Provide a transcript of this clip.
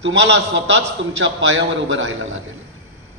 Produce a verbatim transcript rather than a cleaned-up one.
तुम्हाला स्वतःच तुमच्या पायावर उभं राहायला लागेल.